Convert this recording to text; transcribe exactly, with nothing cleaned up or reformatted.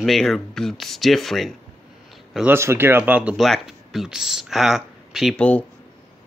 Made her boots different. And let's forget about the black boots, huh, people?